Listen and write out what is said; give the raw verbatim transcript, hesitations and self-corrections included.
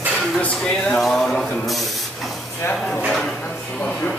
Risque that? No, nothing really. Yeah.